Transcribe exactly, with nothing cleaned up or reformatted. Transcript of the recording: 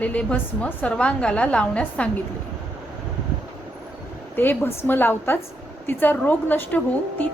भस्म सर्वांगाला लावण्यास सांगितले. ते भस्म लावताच तिचा रोग नष्ट होऊन ती.